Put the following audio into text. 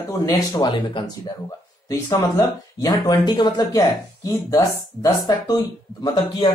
तो नेक्स्ट वाले में कंसीडर होगा। तो इसका मतलब यहां 20 का मतलब क्या है कि 10 तक तो मतलब कि।